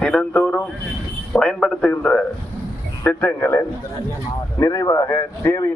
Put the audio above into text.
தினந்தோறும் பயன்படுத்துகின்ற திட்டங்களில் நிறைவாக தேவை.